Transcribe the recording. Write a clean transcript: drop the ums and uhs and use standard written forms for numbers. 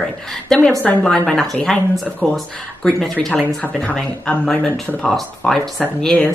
Then we have Stoneblind by Natalie Haynes. Of course, Greek myth retellings have been having a moment for the past 5 to 7 years.